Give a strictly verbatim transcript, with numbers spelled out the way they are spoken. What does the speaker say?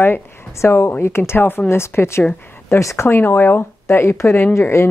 Right? So you can tell from this picture, there's clean oil that you put in your in.